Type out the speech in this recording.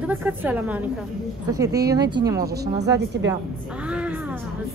Dove cazzo è la manica? София, ты ее найти не можешь, она сзади тебя. Ah.